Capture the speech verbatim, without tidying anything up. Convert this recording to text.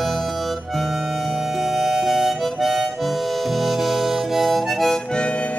(no speech)